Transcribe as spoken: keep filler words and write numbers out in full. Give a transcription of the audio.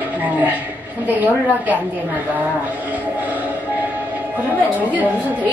어. 근데 연락이 안 되나 봐. 그러면 저게 무슨.